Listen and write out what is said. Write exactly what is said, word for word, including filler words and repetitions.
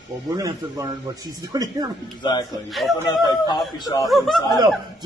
Well, we're gonna have to learn what she's doing here. Exactly. Open up a coffee shop inside. I know.